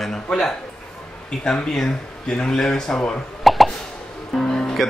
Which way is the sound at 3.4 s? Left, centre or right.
Centre.